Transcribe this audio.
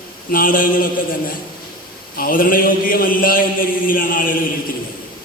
നാടകങ്ങളൊക്കെ തന്നെ അവതരണയോഗ്യമല്ല എന്ന രീതിയിലാണ് ആളുകൾ വിലയിരുത്തിയിരുന്നത്.